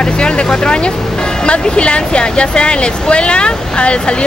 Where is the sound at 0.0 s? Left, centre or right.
Left.